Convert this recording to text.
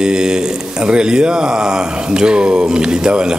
En realidad yo militaba en la